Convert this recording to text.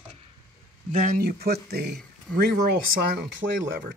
Then you put the re-roll silent play lever.